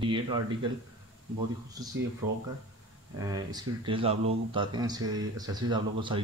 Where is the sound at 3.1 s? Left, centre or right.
Centre.